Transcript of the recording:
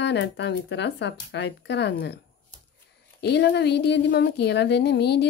නැත්නම් විතරක් සබ්ස්ක්‍රයිබ් කරන්න. ඊළඟ වීඩියෝදී මම කියලා දෙන්නේ මීඩියම්.